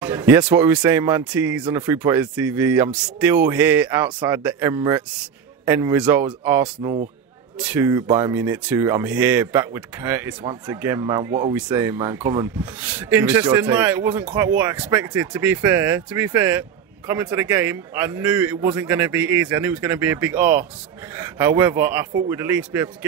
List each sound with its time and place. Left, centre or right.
0.0 s speech: centre
6.8 s speech: centre
7.5 s speech: centre